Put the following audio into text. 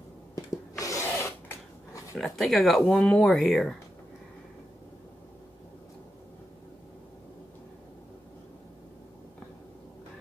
And I think I got one more here.